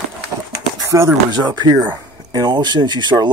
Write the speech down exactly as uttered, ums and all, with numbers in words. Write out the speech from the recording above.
Feather was up here, and all of a sudden she started